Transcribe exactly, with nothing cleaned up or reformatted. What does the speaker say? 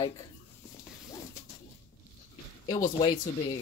Like, it was way too big.